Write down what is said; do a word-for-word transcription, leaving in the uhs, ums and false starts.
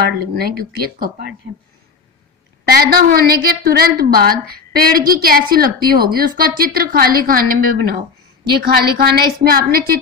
लिखना है क्योंकि ये क पार्ट है। पैदा होने के तुरंत बाद पेड़ की कैसी लगती होगी उसका चित्र खाली खाने में बनाओ। ये खाली खाना, इसमें आपने चित्र।